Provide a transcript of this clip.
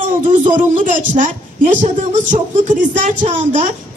Olduğu zorunlu göçler, yaşadığımız çoklu krizler çağında.